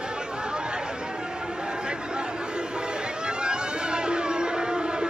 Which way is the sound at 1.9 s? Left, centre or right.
Right.